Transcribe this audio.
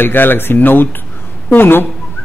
El Galaxy Note 1.